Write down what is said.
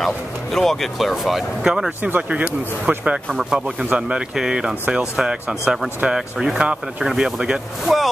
It'll all get clarified. Governor, it seems like you're getting pushback from Republicans on Medicaid, on sales tax, on severance tax. Are you confident you're going to be able to get? Well,